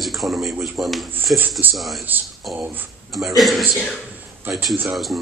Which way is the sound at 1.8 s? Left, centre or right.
Centre.